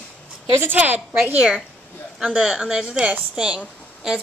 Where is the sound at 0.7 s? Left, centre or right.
Right.